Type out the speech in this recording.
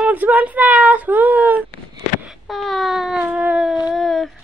Let's run fast.